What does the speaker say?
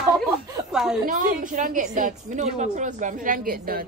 Five. No, I shouldn't get that. Me know for clothes, but I shouldn't get that.